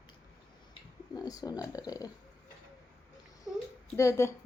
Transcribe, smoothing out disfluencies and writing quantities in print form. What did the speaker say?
সোনাটা রে, দে দে।